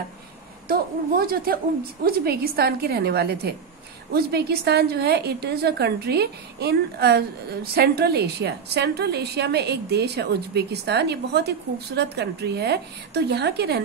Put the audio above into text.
तो वो जो थे उज्बेकिस्तान के रहने वाले थे। उज्बेकिस्तान जो है it is a country in Central Asia. Central Asia में एक देश है उज्बेकिस्तान, ये बहुत ही खूबसूरत कंट्री है। तो यहाँ के रहने